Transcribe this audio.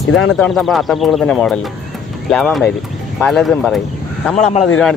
ഇതാണ് ഇത്തവണ നമ്മുടെ അത്തപ്പൂക്കളത്തിന്റെ മോഡൽ. ലാഭം വരും, പലതും പറയും. നമ്മളെ തീരുമാനത്തിൽ.